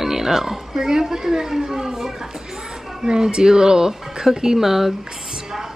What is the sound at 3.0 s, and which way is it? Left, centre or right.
A woman's voice, right.